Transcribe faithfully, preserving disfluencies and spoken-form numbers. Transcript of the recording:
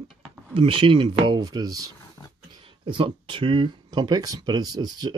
The machining involved is, it's not too complex, but it's, it's,